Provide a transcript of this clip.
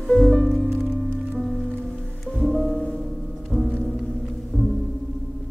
(no speech)